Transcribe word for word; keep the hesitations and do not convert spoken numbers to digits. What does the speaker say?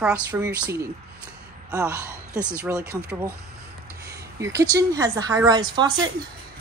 Across from your seating. Uh, this is really comfortable. Your kitchen has a high-rise faucet.